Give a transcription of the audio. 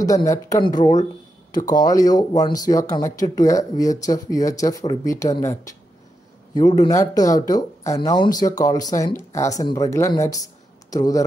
The net control to call you once you are connected to a VHF UHF repeater net. You do not have to announce your call sign as in regular nets through the